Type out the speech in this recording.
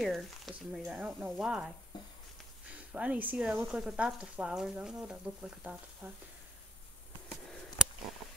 For some reason. I don't know why. I need to see what I look like without the flowers. I don't know what I look like without the flowers.